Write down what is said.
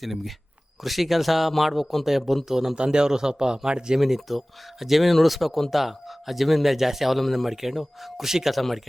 ನಿಮಗೆ? ಕೃಷಿ ಕೆಲಸ ಮಾಡಬೇಕು ಅಂತ ಬಂತು. ನಮ್ಮ ತಂದೆಯವರು ಸ್ವಲ್ಪ ಮಾಡಿದ ಜಮೀನಿತ್ತು, ಆ ಜಮೀನು ಉಳಿಸ್ಬೇಕು ಅಂತ ಆ ಜಮೀನು ಮೇಲೆ ಜಾಸ್ತಿ ಅವಲಂಬನೆ ಮಾಡ್ಕೊಂಡು ಕೃಷಿ ಕೆಲಸ ಮಾಡ್ಕೊಂಡು.